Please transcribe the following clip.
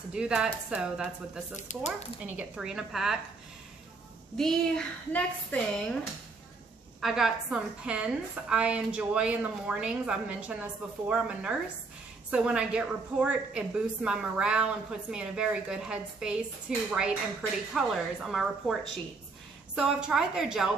To do that, so that's what this is for, and you get 3 in a pack. The next thing, I got some pens I enjoy in the mornings. I've mentioned this before, I'm a nurse, so when I get report, it boosts my morale and puts me in a very good headspace to write in pretty colors on my report sheets. So I've tried their gel